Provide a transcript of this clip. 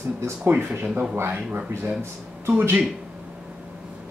This coefficient of y represents 2g.